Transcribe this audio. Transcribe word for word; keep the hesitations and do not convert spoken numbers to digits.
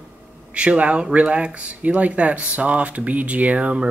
Chill out, relax. You like that soft B G M or